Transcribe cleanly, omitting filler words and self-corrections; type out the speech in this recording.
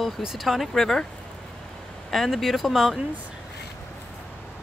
Housatonic River and the beautiful mountains.